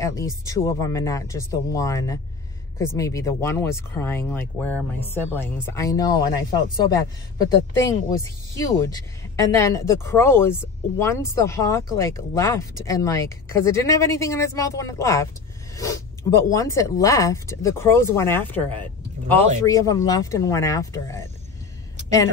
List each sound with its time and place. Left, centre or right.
0.0 s a woman's voice: centre